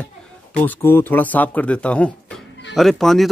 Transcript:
तो उसको थोड़ा साफ कर देता हूँ। अरे पानी।